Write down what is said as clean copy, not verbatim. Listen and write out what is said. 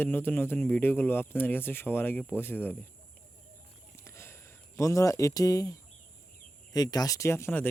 নতুন নতুন ভিডিওগুলো আপনাদের কাছে সবার আগে পৌঁছে যাবে। বন্ধুরা, এই গাছটি আপনারা।